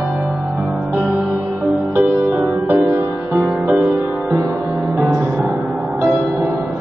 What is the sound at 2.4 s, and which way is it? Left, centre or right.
Music, right.